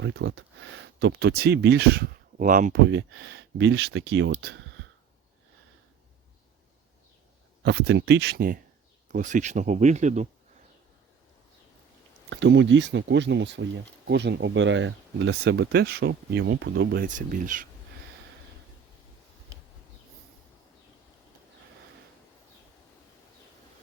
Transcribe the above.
Приклад. Тобто ці більш лампові, більш такі от автентичні, класичного вигляду. Тому дійсно кожному своє. Кожен обирає для себе те, що йому подобається більше.